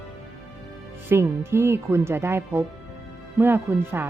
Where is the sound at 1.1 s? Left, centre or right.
Centre.